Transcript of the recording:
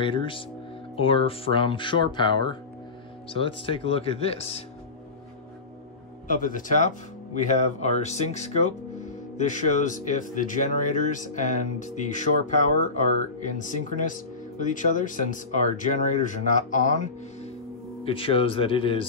Or from shore power. So let's take a look at this. Up at the top, we have our SyncScope. This shows if the generators and the shore power are in synchronous with each other. Since our generators are not on, it shows that it is